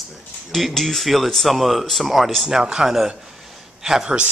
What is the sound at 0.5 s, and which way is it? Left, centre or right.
A man's voice, centre.